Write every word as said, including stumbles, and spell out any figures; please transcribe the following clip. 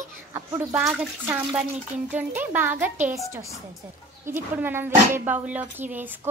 అప్పుడు బాగా సాంబార్ని తింటుంటే బాగా టేస్ట్ వస్తుంది. ఇది ఇప్పుడు మనం వేరే బౌల్లోకి వేసుకో.